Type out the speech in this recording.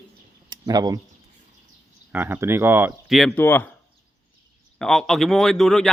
นะครับผม ครับตอนนี้ก็เตรียมตัว ออกกี่โมงดูรถย